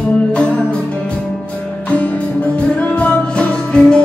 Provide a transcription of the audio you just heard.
Langit. A little love trusting.